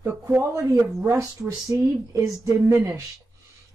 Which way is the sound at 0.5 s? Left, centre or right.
Right.